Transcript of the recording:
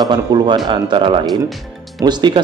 80-an antara lain Mustika.